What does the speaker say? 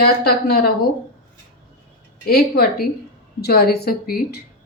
यात टाकणार आहोत 1 वाटी ज्वारीचं पीठ.